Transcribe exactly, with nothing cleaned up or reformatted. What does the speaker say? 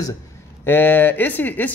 É, esse, esse